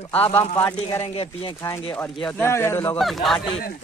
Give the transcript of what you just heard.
अब हम पार्टी करेंगे, पिए खाएंगे और ये होती है पेड़ों लोगों की पार्टी।